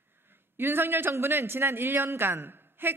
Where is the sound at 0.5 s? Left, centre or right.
Right.